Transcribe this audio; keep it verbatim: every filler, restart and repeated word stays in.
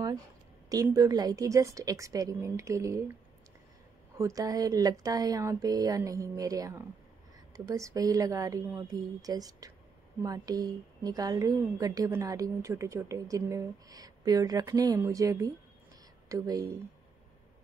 आज तीन पेड़ लाई थी जस्ट एक्सपेरिमेंट के लिए, होता है लगता है यहाँ पे या नहीं मेरे यहाँ, तो बस वही लगा रही हूँ अभी। जस्ट माटी निकाल रही हूँ, गड्ढे बना रही हूँ छोटे छोटे जिनमें पेड़ रखने हैं मुझे अभी, तो वही।